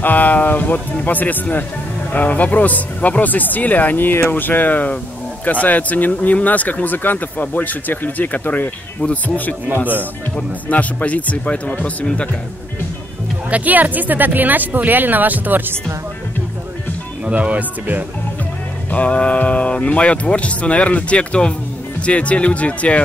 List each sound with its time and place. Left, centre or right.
0.0 s speech: left
13.5 s speech: right
17.2 s speech: right
18.9 s speech: left